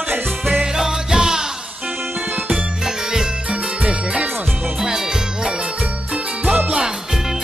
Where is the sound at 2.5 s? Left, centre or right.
Centre.